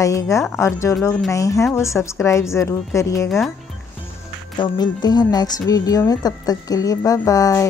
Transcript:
और जो लोग नए हैं वो सब्सक्राइब ज़रूर करिएगा। तो मिलते हैं नेक्स्ट वीडियो में, तब तक के लिए बाय बाय।